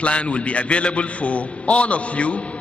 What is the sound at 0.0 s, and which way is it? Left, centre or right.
A man's voice, left.